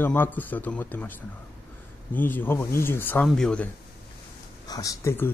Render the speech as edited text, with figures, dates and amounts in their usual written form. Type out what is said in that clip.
がマックスだと思ってましたら、ほぼ23秒で走っていく。